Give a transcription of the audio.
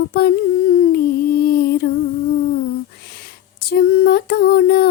Paneer చెమ్మతోన.